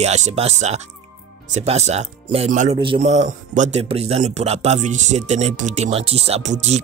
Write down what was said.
C'est pas ça. C'est pas ça. Mais malheureusement, votre président ne pourra pas venir sur Internet pour démentir ça, pour dire.